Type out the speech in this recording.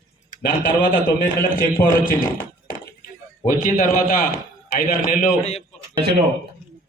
దాని తర్వాత 9 నెలలకు చెక్ పవర్ వచ్చింది. వచ్చిన తర్వాత 5-6 నెలలు దశలో.